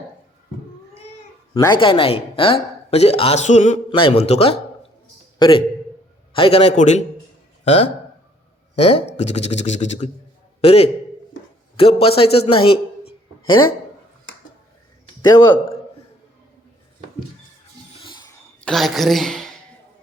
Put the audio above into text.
नाही काय नाही? हां, म्हणजे असून नाही म्हणतो का? अरे हाय का नाही कोडील? हां हां, गुज गुज गुज गुज गुज गुज. अरे गप बसायचंच नाही है ना? ते बघ काय खरे.